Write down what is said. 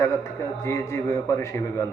জায়গা থেকে যে যেভাবে পারে সেভাবে।